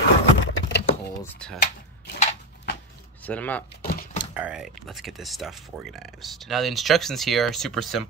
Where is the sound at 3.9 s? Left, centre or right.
Left.